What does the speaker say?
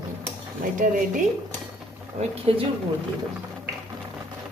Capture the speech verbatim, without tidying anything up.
এটা রেডি। আমি খেজুর গুড় দিয়ে দেবো।